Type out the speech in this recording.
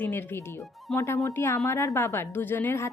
দিনের ভিডিও। মোটামুটি আমার আর বাবার দুজনের হাতে।